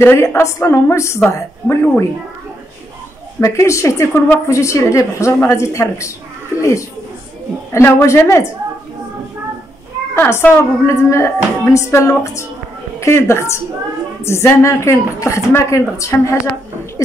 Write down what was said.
الدراري أصلا هما الصداع هما الأولين، ما كاينش شي حتى يكون واقف ويجي يشير عليه بالحجر ما غادي يتحركش. كليش على هو جماد أعصاب. وبنادم بالنسبة للوقت كاين ضغط الزمن، كاين ضغط الخدمة، كاين ضغط شحال من حاجة.